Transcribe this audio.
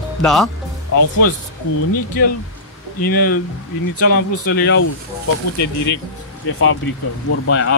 Da. Au fost cu nichel. Inițial am vrut să le iau făcute direct de fabrică, vorba aia.